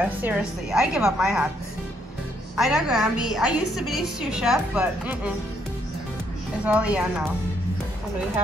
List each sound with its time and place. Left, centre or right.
0.0 s a woman's voice: centre
2.5 s a woman's voice: centre
3.4 s a woman's voice: left
3.8 s a woman's voice: centre
6.6 s a woman's voice: centre